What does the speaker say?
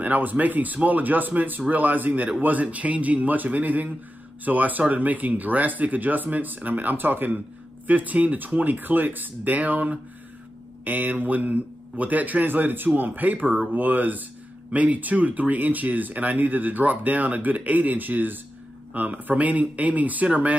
And I was making small adjustments, realizing that it wasn't changing much of anything. So I started making drastic adjustments. And I mean, I'm talking 15 to 20 clicks down. And what that translated to on paper was maybe 2 to 3 inches. And I needed to drop down a good 8 inches from aiming center mass.